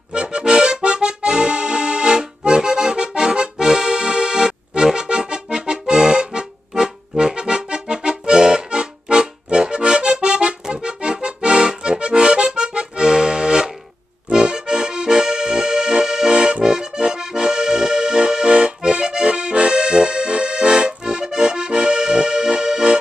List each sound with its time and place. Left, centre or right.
0.1 s accordion: right